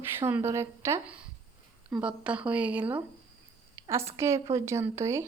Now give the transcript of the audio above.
সুন্দর একটা ভর্তা হয়ে গেল। আজকে এ পর্যন্তই।